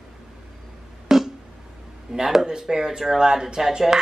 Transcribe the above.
None of the spirits are allowed to touch us.